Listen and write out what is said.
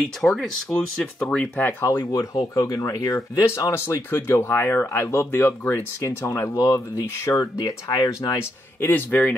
The Target exclusive 3-pack Hollywood Hulk Hogan right here. This honestly could go higher. I love the upgraded skin tone. I love the shirt. The attire's nice. It is very